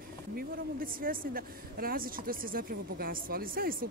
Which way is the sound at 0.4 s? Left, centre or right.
Right.